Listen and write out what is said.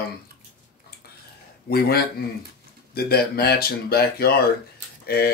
We went and did that match in the backyard.